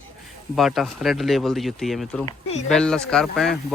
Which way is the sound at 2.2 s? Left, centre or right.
Left.